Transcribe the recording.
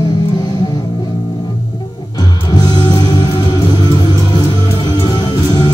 (no speech)